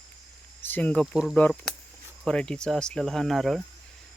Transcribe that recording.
Singapore dwarf व्हरायटीचा असलेला हा नारळ.